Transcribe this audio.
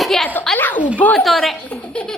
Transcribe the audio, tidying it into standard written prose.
કે તો અલા ઊભો તો રે.